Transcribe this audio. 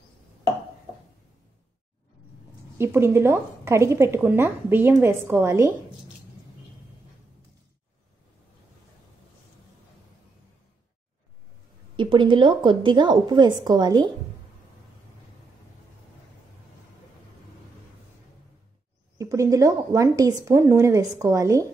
ఇప్పుడు ఇందులో కడిగి పెట్టుకున్న బియ్యం వేసుకోవాలి. ఇప్పుడు ఇందులో కొద్దిగా ఉప్పు వేసుకోవాలి. ఇప్పుడు ఇందులో 1 టీ స్పూన్ నూనె వేసుకోవాలి.